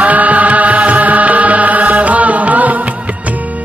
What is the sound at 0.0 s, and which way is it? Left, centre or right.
Music, right.